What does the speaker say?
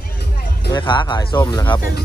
แม่ค้าขายส้มนะครับผม